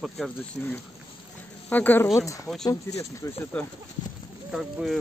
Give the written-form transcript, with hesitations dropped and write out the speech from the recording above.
Под каждую семью. Огород. Очень, очень интересно. То есть это как бы.